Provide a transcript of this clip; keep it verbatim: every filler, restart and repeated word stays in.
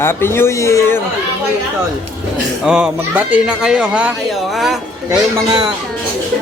Happy New Year! Oh, magbati na kayo ha. Kayo ha? Kayo mga.